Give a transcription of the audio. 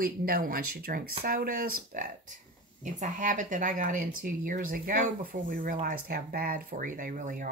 No one should drink sodas, but it's a habit that I got into years ago before we realized how bad for you they really are.